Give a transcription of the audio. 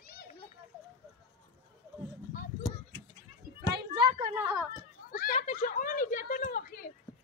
ابراهیم ځه که نه، استاد ته چې اونې بیا ته نه وخې.